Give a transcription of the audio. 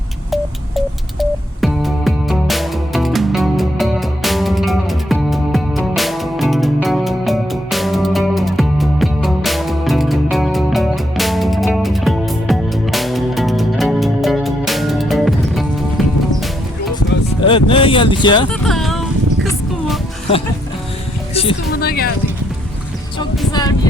Evet, nereye geldik ya? Kız kumu. Kız kumuna geldik. Çok güzel bir